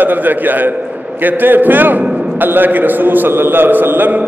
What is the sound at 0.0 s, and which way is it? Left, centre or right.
A man's voice, right.